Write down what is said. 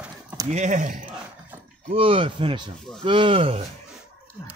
Yeah. Good. Finish him. Good.